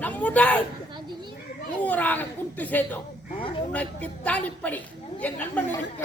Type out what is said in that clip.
நம்முடன் மூவராக கூட்டு சேர்ந்தோம். உனக்குத்தான் இப்படி என் நண்பன் இருக்க.